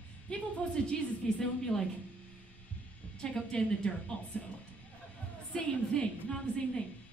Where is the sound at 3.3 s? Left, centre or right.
Left.